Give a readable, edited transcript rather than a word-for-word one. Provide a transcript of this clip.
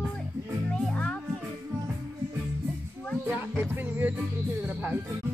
Ja, jetzt bin ich müde, jetzt brauche ich wieder eine Pause.